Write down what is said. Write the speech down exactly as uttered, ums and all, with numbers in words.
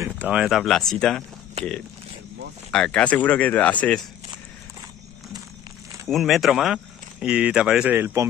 Estamos en esta placita que acá seguro que te haces un metro más y te aparece el Pom.